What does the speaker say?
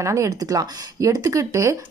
வேணாலும் எடுத்துக்கலாம். எடுத்துக்கிட்டு.